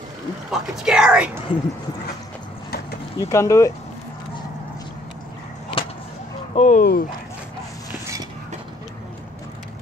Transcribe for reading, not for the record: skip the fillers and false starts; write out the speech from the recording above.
Fucking scary! You can do it. Oh.